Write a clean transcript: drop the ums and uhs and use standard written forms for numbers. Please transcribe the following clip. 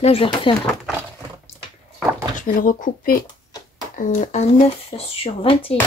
Là, je vais refaire. Je vais le recouper à 9 sur 21.